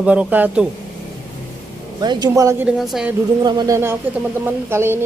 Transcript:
Wabarakatuh. Baik, jumpa lagi dengan saya Dudung Ramadana. Oke teman-teman, kali ini